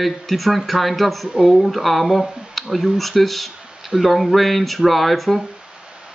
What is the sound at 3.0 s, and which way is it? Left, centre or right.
Speech, centre.